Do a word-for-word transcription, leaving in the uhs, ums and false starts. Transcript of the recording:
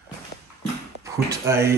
Put a